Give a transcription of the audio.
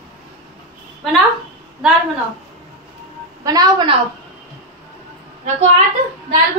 बनाओ दाल, बनाओ बनाओ बनाओ, रखो हाथ, दाल।